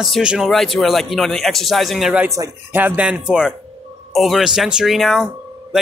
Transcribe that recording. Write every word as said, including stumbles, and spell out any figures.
Constitutional rights, who are like, you know, exercising their rights, like have been for over a century now.